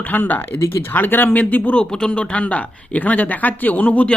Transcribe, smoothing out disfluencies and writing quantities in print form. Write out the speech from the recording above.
ঠান্ডা। এদিকে ঝাড়গ্রাম, মেদিনীপুরও প্রচণ্ড ঠান্ডা। এখানে যা দেখাচ্ছে অনুভূতি।